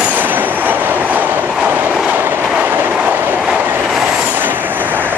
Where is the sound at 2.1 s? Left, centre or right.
Right.